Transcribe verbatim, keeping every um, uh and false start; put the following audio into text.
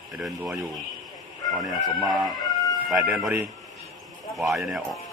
ไปเดินตัวอยู่ ตอนนี้สมมาแปดเดือนพอดี กว่าจะเนี่ยออก